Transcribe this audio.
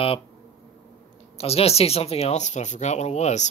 I was going to say something else, but I forgot what it was.